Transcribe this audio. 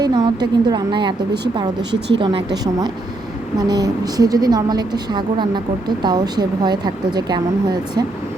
এই ননদটা কিন্তু রান্নায় এত বেশি পারদর্শী ছিল না একটা সময়, মানে সে যদি নর্মালি একটা শাকও রান্না করতো তাও সে ভয়ে থাকতো যে কেমন হয়েছে।